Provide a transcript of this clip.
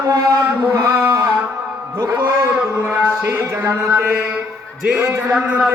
ঢোকো তোমরা সেই জান্নাতে, যে জান্নাতে।